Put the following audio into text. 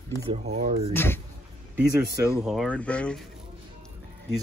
These are hard. These are so hard, bro. These